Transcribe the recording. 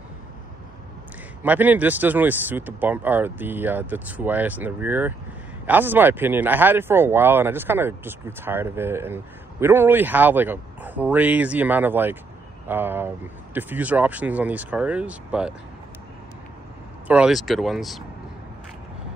In my opinion, this doesn't really suit the bump or the 2IS in the rear. That's just my opinion. I had it for a while and I just kind of just grew tired of it. And we don't really have like a crazy amount of like diffuser options on these cars, but or at least good ones.